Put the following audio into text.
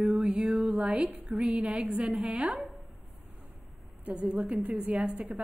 Do you like green eggs and ham? Does he look enthusiastic about